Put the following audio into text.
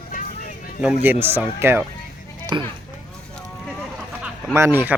นมเย็นสองแก้ว ประมาณนี้ครับ